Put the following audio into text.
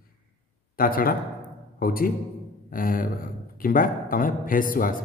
ତା ଛଡ଼ା ହେଉଛି କିମ୍ବା ତୁମେ ଫେସ୍ ୱାଶ୍।